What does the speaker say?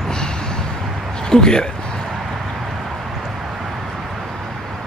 Go get it.